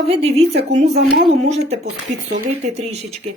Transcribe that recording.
Ви дивіться, кому замало, можете підсолити трішечки.